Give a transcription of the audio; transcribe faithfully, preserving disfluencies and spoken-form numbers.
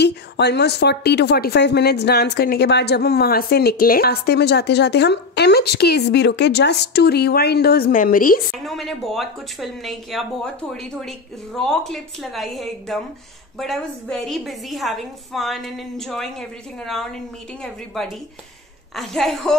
Almost forty to forty five minutes dance करने के बाद जब हम वहां से निकले, रास्ते में जाते जाते हम एम एच के भी रुके just to rewind those memories. I know मैंने बहुत कुछ फिल्म नहीं किया, बहुत थोड़ी थोड़ी रॉ क्लिप्स लगाई है एकदम, but I was very busy having fun and enjoying everything around and meeting everybody, and I hope.